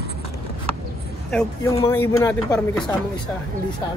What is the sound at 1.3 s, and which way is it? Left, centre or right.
A woman's voice, centre.